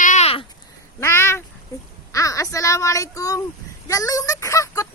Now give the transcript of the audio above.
นะ อัสสลามุอะลัยกุม อย่าลืมนะคะกด